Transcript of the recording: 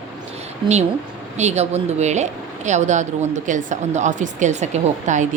ನೀವು ಈಗ ಒಂದು ವೇಳೆ ಯಾವುದಾದ್ರೂ ಒಂದು ಕೆಲಸ, ಒಂದು ಆಫೀಸ್ ಕೆಲಸಕ್ಕೆ ಹೋಗ್ತಾ ಇದ್ದೀರಿ.